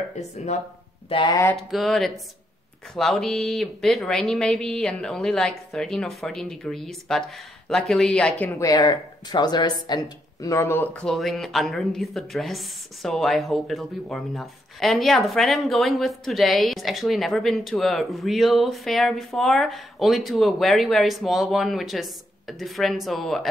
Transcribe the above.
Is not that good. It's cloudy, a bit rainy maybe, and only like 13 or 14 degrees, but luckily I can wear trousers and normal clothing underneath the dress, so I hope it'll be warm enough. And yeah, the friend I'm going with today has actually never been to a real fair before, only to a very, very small one, which is different. So